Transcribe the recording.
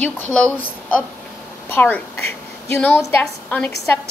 You closed a park. You know that's unacceptable.